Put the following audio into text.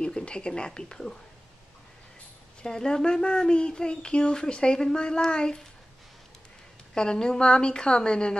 You can take a nappy poo. Say, I love my mommy. Thank you for saving my life. Got a new mommy coming, and